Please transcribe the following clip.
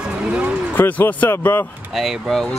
Chris, what's up, bro? Hey, bro, what's